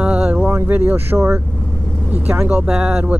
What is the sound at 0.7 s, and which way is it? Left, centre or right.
Speech, right.